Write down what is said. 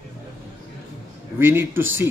We need to see.